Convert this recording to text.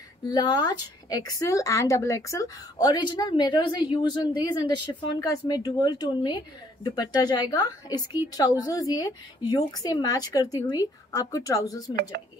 Large, XL and double XL. Original mirrors are used in these and the chiffon का इसमें dual tone में दुपट्टा जाएगा। इसकी trousers ये योक से मैच करती हुई आपको ट्राउजर्स मिल जाएगी।